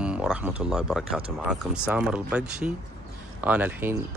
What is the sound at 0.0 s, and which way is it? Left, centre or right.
Speech, centre.